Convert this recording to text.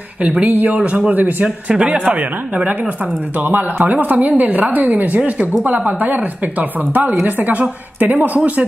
El brillo, los ángulos de visión. Sí, el brillo está bien, ¿eh? La verdad que no están del todo mal. Hablemos también del ratio de dimensiones que ocupa la pantalla respecto al frontal, y en este caso tenemos un